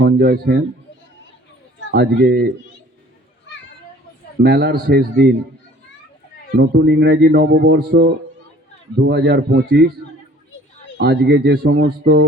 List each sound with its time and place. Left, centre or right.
0.0 s speech: right
1.9 s speech: right
4.4 s speech: right
6.6 s speech: right
10.9 s speech: right